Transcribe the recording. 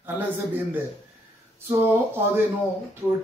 Unless they've been there. So, or they know through.